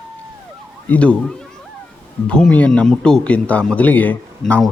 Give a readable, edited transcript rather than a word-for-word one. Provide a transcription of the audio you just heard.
ಇದು ಭೂಮಿಯನ್ನು ಮುಟ್ಟುವುದಕ್ಕಿಂತ ಮೊದಲಿಗೆ ನಾವು.